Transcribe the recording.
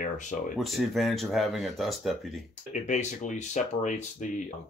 So what's the advantage of having a dust deputy? It basically separates the